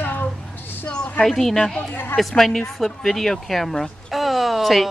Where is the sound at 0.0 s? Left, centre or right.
Left.